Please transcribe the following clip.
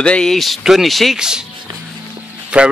Today is 26 February.